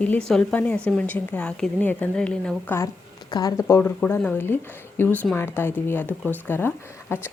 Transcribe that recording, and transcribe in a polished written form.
ಇಲ್ಲಿ ಸ್ವಲ್ಪನೇ ಹಸಿಮೆಣ್ಸಿನ್ಕಾಯಿ ಹಾಕಿದ್ದೀನಿ, ಯಾಕಂದರೆ ಇಲ್ಲಿ ನಾವು ಖಾರದ ಪೌಡ್ರ್ ಕೂಡ ನಾವಿಲ್ಲಿ ಯೂಸ್ ಮಾಡ್ತಾಯಿದ್ದೀವಿ, ಅದಕ್ಕೋಸ್ಕರ.